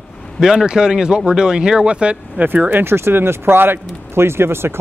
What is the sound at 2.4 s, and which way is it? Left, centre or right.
Speech, right.